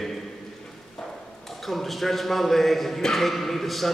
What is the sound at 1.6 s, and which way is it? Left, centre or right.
A man's voice, centre.